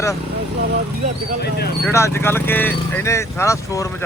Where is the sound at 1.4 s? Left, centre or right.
Left.